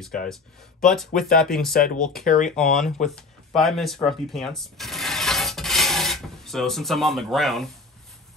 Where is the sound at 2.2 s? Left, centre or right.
Left.